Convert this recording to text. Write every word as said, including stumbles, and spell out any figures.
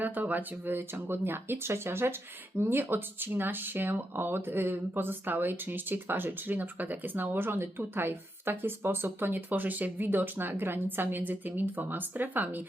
Hydratować w ciągu dnia. I trzecia rzecz, nie odcina się od pozostałej części twarzy, czyli na przykład jak jest nałożony tutaj w taki sposób, to nie tworzy się widoczna granica między tymi dwoma strefami.